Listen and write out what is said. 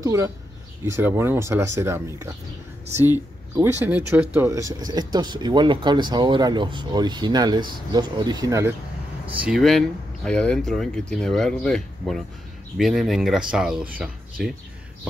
Y se la ponemos a la cerámica. Si hubiesen hecho esto, estos igual los cables ahora, los originales, si ven ahí adentro, ven que tiene verde, bueno, vienen engrasados ya, ¿sí?